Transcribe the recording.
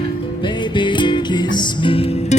Baby, kiss me.